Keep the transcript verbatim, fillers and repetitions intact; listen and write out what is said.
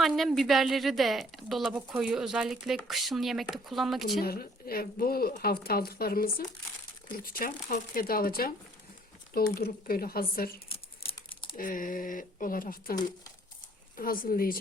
Annem biberleri de dolaba koyuyor. Özellikle kışın yemekte kullanmak için. Bunları e, bu hafta aldıklarımızı kurutacağım. Haftaya da alacağım. Doldurup böyle hazır e, olaraktan hazırlayacağım.